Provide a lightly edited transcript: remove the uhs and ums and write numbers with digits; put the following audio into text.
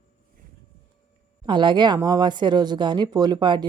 అలాగే అమావాస్య రోజు కానీ పోలిపాడ్యం.